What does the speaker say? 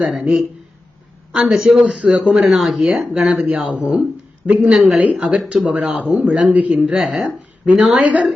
அந்த சிவகுமரனாகிய கணபதியாகவும் விக்னங்களை அகற்றுபவராகவும் விளங்குகின்ற விநாயகர்.